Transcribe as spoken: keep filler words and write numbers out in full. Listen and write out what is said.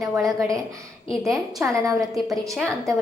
ಒಳಗಡೆ ಇದೆ ಚಾಲನಾ ವೃತ್ತಿ ಪರೀಕ್ಷೆ. ಅಂಥವರು.